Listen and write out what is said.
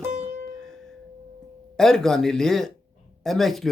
Erganili emekli.